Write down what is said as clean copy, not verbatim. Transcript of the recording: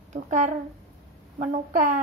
Tukar menukar.